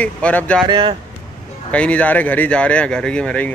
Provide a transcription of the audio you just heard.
और अब जा रहे हैं, कहीं नहीं जा रहे, घर ही जा रहे हैं, घर ही में रहेंगे।